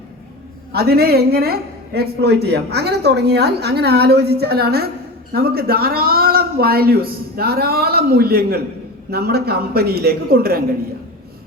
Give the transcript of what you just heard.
അതിനെ എങ്ങനെ എക്സ്പ്ലോയിറ്റ് ചെയ്യാം, അങ്ങനെ തുടങ്ങിയാൽ, അങ്ങനെ ആലോചിച്ചാലാണ് നമുക്ക് ധാരാളം വാല്യൂസ്, ധാരാളം മൂല്യങ്ങൾ നമ്മുടെ കമ്പനിയിലേക്ക് കൊണ്ടുവരാൻ കഴിയുക.